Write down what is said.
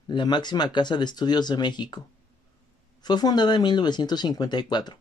La máxima casa de estudios de México. Fue fundada en 1954.